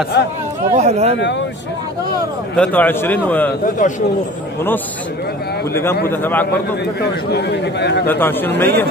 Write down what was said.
صباح الهنا. 23 و 23 ونص. ونص. واللي جنبه ده تبعك برضه؟ 23 100.